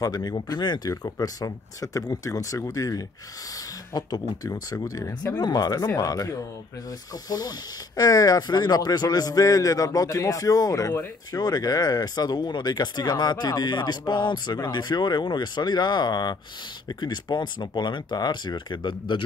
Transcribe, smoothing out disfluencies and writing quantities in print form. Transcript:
Fatemi i complimenti perché ho perso 7 punti consecutivi, 8 punti consecutivi. Non male, non male. Io ho preso le scoppolone. E Alfredino ha preso le sveglie dall'ottimo Fiore, che è stato uno dei castigamatti di Spons, quindi Fiore è uno che salirà e quindi Spons non può lamentarsi perché da